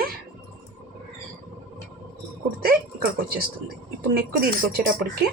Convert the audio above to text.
కుడితే ఇక్కడికి వచ్చేస్తుంది. ఇప్పుడు నెక్ దీనికి వచ్చేటప్పటికి.